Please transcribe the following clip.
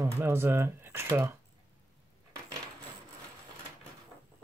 That was an extra.